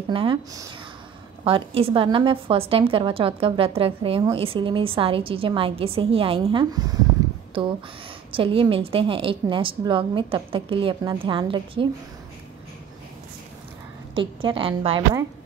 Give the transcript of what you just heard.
देखना है। और इस बार ना मैं फ़र्स्ट टाइम करवा चौथ का व्रत रख रही हूँ, इसीलिए मेरी सारी चीज़ें मायके से ही आई हैं। तो चलिए मिलते हैं एक नेक्स्ट ब्लॉग में, तब तक के लिए अपना ध्यान रखिए। Take care and bye bye.